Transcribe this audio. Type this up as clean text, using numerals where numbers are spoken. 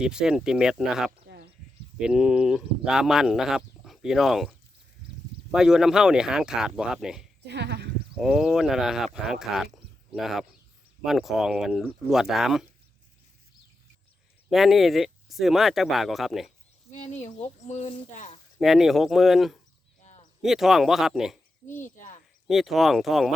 10 เซนติเมตรนะครับ จ้า เป็นบรามันนะครับ พี่น้อง มาอยู่น้ำเฮ้านี่หางขาดบ่ครับนี่ จ้า โอ้นั่นนะครับ หางขาดนะครับ มั่นของมันลวดน้ำแม่นี่สิซื้อมาจากบาทก็ครับนี่ แม่นี่60,000จ้า แม่นี่60,000 จ้า มีทองบ่ครับนี่ นี่จ้า มีทองทอง